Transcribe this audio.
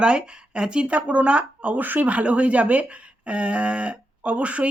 চিন্তা করো না, অবশ্যই ভালো হয়ে যাবে। অবশ্যই।